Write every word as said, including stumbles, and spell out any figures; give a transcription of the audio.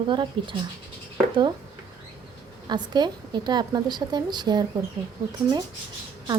করা পিঠা। তো আজকে এটা আপনাদের সাথে আমি শেয়ার করব। প্রথমে।